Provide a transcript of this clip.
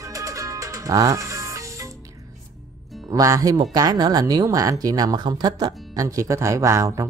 Đó. Và thêm một cái nữa là nếu mà anh chị nào mà không thích á, anh chị có thể vào trong.